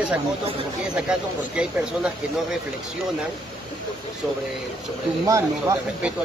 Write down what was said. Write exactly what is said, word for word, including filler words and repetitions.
Desacato, ¿por qué desacato? Porque hay personas que no reflexionan sobre, sobre, sobre el respeto.